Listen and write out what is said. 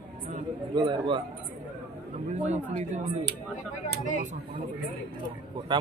20,000 ரூபா. நம்ம இது ஃபுல் இது வந்து. ஒரு.